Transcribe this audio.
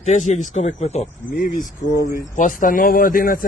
Теж є військовий квиток. Мій військовий. Постанова 11.